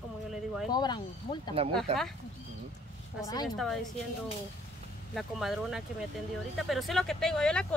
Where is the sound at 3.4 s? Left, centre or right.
Centre.